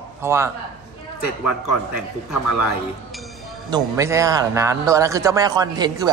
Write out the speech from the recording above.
เพราะว่า 7 วันก่อนแต่งฟุกทำอะไร หนุ่มไม่ใช่ขนาดนั้นอันนั้นคือเจ้าแม่คอนเทนต์คือแบบ